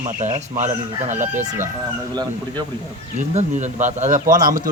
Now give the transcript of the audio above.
மாட்டேன், ஸ்மால் நீ தான் நல்லா பேசுவேன். ஆமா, இவ்வளோ எனக்கு பிடிக்கவே பிடிக்காது. இருந்தால் நீ ரெண்டு வார்த்தை அதை போன அமுத்தி.